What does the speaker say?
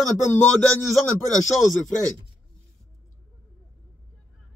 Un peu, modernisons un peu les choses, frère.